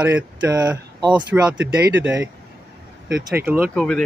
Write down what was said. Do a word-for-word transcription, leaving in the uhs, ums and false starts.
It uh, all throughout the day today. To take a look over there.